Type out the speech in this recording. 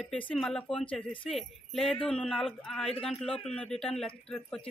చెప్పేసి మళ్ళీ ఫోన్ చేసేసి, లేదు నువ్వు 4-5 గంటల లోపల నువ్వు రిటర్న్ లెటర్ ఎత్తుకొచ్చి.